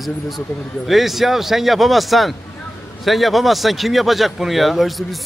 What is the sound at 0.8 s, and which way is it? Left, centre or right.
Speech, centre.